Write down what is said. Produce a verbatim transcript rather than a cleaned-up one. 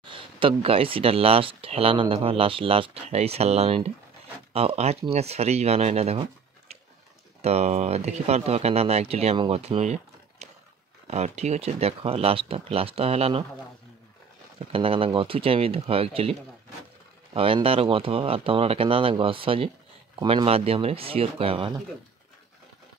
ତ ଗାଇସ୍, ଇଟା ଲାଷ୍ଟ ହେଲାନ, ଦେଖ, ଲାଷ୍ଟ ଲାଷ୍ଟ ହେଇ ସାରିଲାନ ଏଇଟା। ଆଉ ଆଜ୍ ନିକା ସରିଯିବାନ ଏଇଟା ଦେଖ। ତ ଦେଖିପାରୁଥିବ କେନ୍ତା କେନ୍ତା ଆକ୍ଚୁଆଲି ଆମେ ଗଥନୁ ଯେ। ଆଉ ଠିକ୍ ଅଛେ, ଦେଖ ଲାଷ୍ଟ ତକ୍। ଲାଷ୍ଟ ତ ହେଲାନ। ତ କେନ୍ତା କେନ୍ତା ଗଥୁଛେଁ ବି ଦେଖ ଆକ୍ଚୁଆଲି। ଆଉ ଏନ୍ତାର ଗଥବ, ଆଉ ତମର କେନ୍ତା କେନ୍ତା ଗଥସ ଯେ କମେଣ୍ଟ ମାଧ୍ୟମରେ ସିଓର କହେବ ହେଲା।